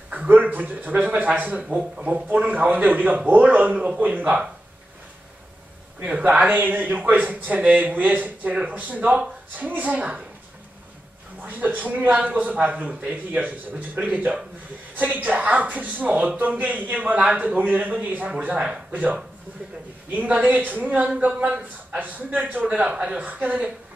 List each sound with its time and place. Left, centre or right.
0.1 s speech: right
1.8 s speech: centre
2.4 s a man's voice: right
5.9 s a man's voice: right
11.4 s a man's voice: right
22.4 s speech: centre